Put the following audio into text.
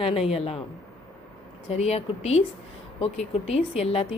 நனையலாம். சரியா குட்டீஸ்? ஓகே குட்டீஸ், எல்லாத்தையும்.